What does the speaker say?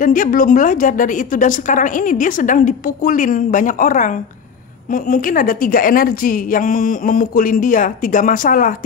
Dan dia belum belajar dari itu, dan sekarang ini dia sedang dipukulin banyak orang. Mungkin ada tiga energi yang memukulin dia, tiga masalah.